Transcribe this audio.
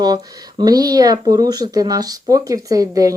Мрія порушити наш спокій в цей день.